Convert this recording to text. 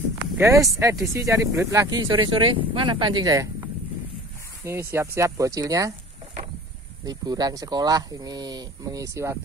Guys, edisi cari belut lagi sore-sore. Mana pancing saya? Ini siap-siap bocilnya. Liburan sekolah ini mengisi waktu.